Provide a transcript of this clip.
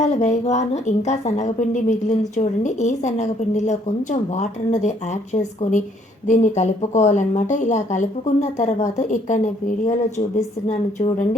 వేగాను ఇంకా శనగపిండి మిగిలింది చూడండి. ఈ శనగపిండిలో కొంచెం వాటర్ అన్నది యాడ్ చేసుకొని దీన్ని కలుపుకోవాలన్నమాట. ఇలా కలుపుకున్న తర్వాత ఇక్కడ నేను వీడియోలో చూపిస్తున్నాను చూడండి.